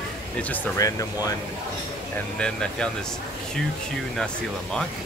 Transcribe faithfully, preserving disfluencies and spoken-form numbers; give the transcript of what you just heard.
It's just a random one. And then I found this Q Q Nasi Lemak.